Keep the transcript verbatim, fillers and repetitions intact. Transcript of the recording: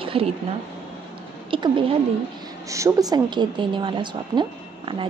खरीदना एक बेहद ही शुभ संकेत देने वाला स्वप्न माना।